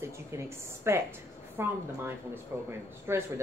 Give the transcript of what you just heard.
That you can expect from the mindfulness program: stress reduction.